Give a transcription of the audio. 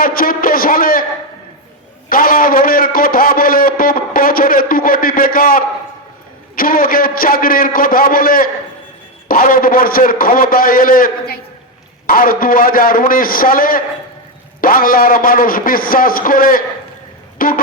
2014 সালে কালাধনের কথা বলে বছরে 2 কোটি বেকার যুবকের চাকরির কথা বলে ভারতবর্ষের ক্ষমতায় এলেন। আর 2019 সালে বাংলার মানুষ বিশ্বাস করে দুটো।